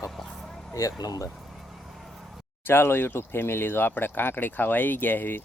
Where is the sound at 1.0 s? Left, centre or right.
Left.